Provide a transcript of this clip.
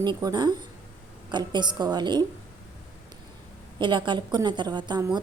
అన్నీ కూడా కలిపేసుకోవాలి. ఇలా కలుపుకున్న తర్వాత మూత.